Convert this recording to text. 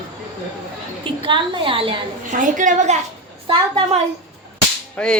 ती काल नाही आल्या आल्या. हा, इकडे बघा सावता माळी. अय.